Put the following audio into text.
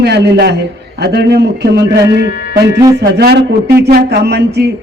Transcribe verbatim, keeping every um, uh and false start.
मिळालेला आहे. आदरणीय मुख्यमंत्र्यांनी पंचवीस हजार कोटीच्या कामांची.